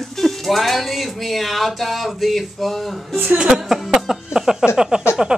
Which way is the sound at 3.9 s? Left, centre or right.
Centre.